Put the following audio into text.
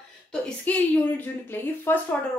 तो इसकी यूनिट जो निकलेगी फर्स्ट ऑर्डर।